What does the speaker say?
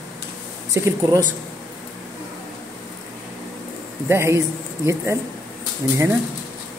امسكي الكراسة، ده هيتقل من هنا.